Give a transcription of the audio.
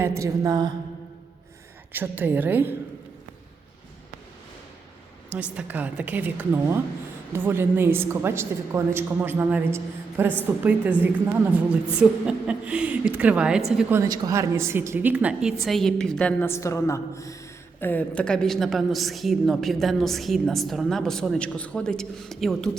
Метрів на 4. Ось таке вікно, доволі низько. Бачите, віконечко, можна навіть переступити з вікна на вулицю. Відкривається віконечко, гарні світлі вікна, і це є південна сторона. Така більш, напевно, східно, південно-східна сторона, бо сонечко сходить, і отут.